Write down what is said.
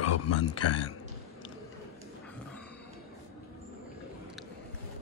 Of mankind.